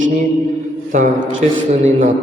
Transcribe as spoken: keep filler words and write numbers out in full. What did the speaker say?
Та численний натовп.